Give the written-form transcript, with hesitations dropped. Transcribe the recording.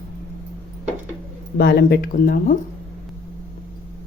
బాలం పెట్టుకుందాము.